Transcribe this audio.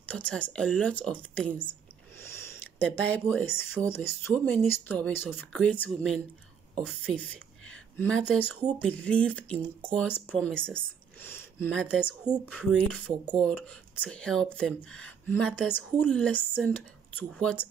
Taught us a lot of things. The Bible is filled with so many stories of great women of faith, mothers who believed in God's promises, mothers who prayed for God to help them, mothers who listened to what